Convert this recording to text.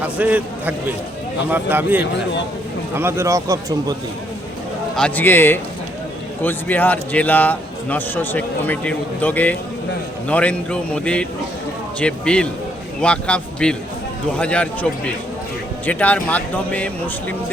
কাছে থাকবে। আমার দাবি এটা, আমাদের ওয়াকফ সম্পত্তি। আজকে কোচবিহার জেলা নস্য শেখ কমিটির উদ্যোগে নরেন্দ্র মোদীর যে বিল, ওয়াকাফ বিল 2024, যেটার মাধ্যমে মুসলিমদের